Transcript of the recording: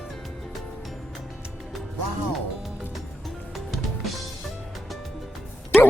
Wow.